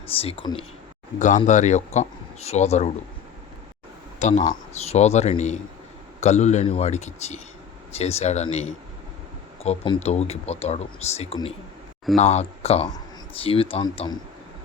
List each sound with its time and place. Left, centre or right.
0.2 s speech: left
4.2 s speech: left